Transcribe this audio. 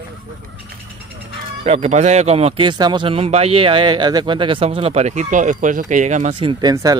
Lo que pasa es que como aquí estamos en un valle, haz de cuenta que estamos en lo parejito, es por eso que llega más intensa.